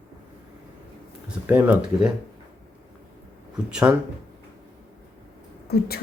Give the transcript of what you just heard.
그래서 빼면 어떻게 돼? 9,000 9천.